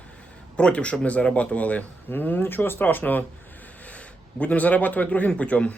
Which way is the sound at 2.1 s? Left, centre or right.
Left.